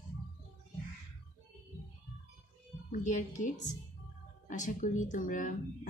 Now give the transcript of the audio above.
deer kids, আশা করি তোমরা